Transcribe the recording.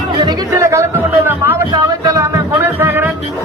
இந்த நிகழ்ச்சியில கலந்து கொண்டுள்ள மாவட்ட அவைத்தலைவர் அண்ணன் குணசேகரன்,